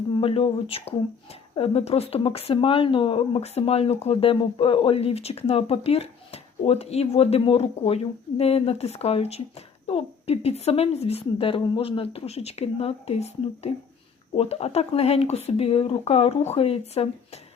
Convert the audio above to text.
Мальовочку. Ми просто максимально, максимально кладемо олівчик на папір, от, і водимо рукою, не натискаючи. Ну, під самим, звісно, деревом можна трошечки натиснути. От, а так легенько собі рука рухається.